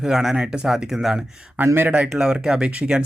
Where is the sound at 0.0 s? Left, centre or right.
Centre.